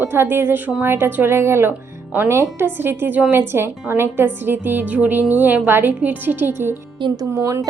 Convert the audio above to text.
কোথা দিয়ে যে সময়টা চলে গেল, অনেকটা স্মৃতি জমেছে, অনেকটা স্মৃতি ঝুড়ি নিয়ে বাড়ি ফিরছি ঠিকই, কিন্তু মনটা।